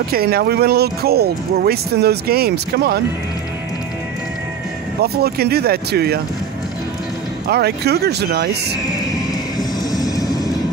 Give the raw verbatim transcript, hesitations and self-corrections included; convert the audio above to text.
Okay, now we went a little cold. We're wasting those games. Come on. Buffalo can do that to you. All right, Cougars are nice.